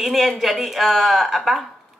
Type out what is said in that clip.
Ini yang jadi apa?